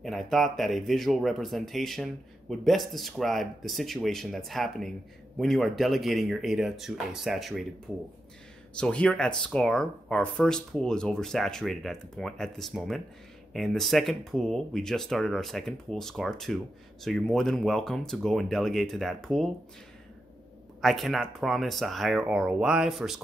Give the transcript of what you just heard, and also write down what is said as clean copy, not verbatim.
And I thought that a visual representation would best describe the situation that's happening when you are delegating your ADA to a saturated pool. So here at SKAR, our first pool is oversaturated at this moment. And the second pool, we just started our second pool, SKAR 2. So you're more than welcome to go and delegate to that pool. I cannot promise a higher ROI for